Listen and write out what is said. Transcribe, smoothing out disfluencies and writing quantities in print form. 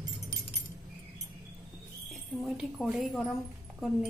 ଏବେ ମୁଁ ଏଠି କଡ଼େଇ ଗରମ କରିନେଇ।